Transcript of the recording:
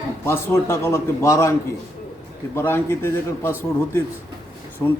Password टाकावं लागते 12 अंकी. ते 12 अंकी त्याच्याकडे पासवर्ड होतेच. सोन.